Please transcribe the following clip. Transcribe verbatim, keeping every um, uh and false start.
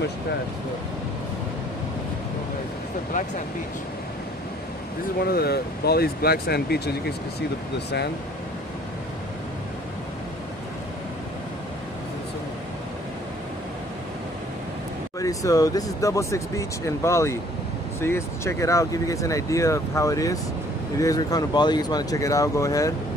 Much trash, but it's the Black Sand Beach. This is one of the Bali's black sand beaches. You guys can see the, the sand. So this is Double Six Beach in Bali. So you guys check it out, give you guys an idea of how it is. If you guys are coming to Bali, you guys want to check it out, go ahead.